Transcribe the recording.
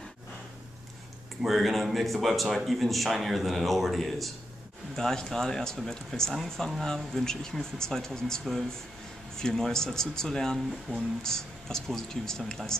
We're going to make the website even shinier than it already is. Da ich gerade erst bei Better Place angefangen habe, wünsche ich mir für 2012 viel Neues dazu zu lernen und was Positives damit leisten.